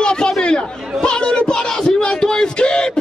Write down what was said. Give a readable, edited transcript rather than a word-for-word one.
Família! Barulho para as rimas do Skip!